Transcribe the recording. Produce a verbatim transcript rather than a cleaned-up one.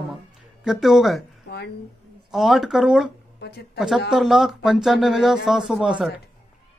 कितने हो गए? आठ करोड़ पचहत्तर लाख पंचानवे हजार सात सौ बासठ।